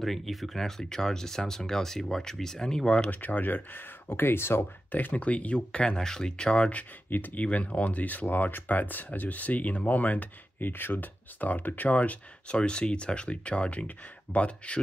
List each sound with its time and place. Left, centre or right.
0.0 s speech: centre
3.1 s speech: left
4.9 s speech: left; by 6.7 s centre
6.7 s speech: left
7.4 s speech: left
12.5 s speech: centre